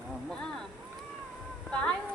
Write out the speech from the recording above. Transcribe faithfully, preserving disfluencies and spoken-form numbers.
हा. काय?